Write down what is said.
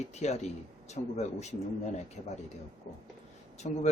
ATR이 1956년에 개발이 되었고,